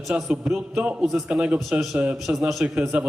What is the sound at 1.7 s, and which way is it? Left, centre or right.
Speech, centre.